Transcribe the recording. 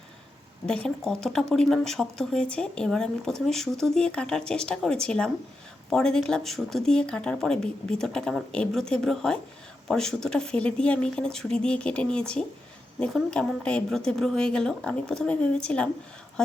দেখেন কতটা পরিমাণ শক্ত হয়েছে। এবার আমি প্রথমে সুতো দিয়ে কাটার চেষ্টা করেছিলাম, পরে দেখলাম সুতো দিয়ে কাটার পরে ভিতরটা কেমন এবড়ো থেবড়ো হয়। পরে সুতোটা ফেলে দিয়ে আমি এখানে ছুরি দিয়ে কেটে নিয়েছি। দেখুন কেমনটা এবড়ো থেবড়ো হয়ে গেল। আমি প্রথমে ভেবেছিলাম।